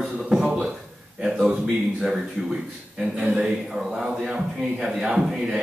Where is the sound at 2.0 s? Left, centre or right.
Centre.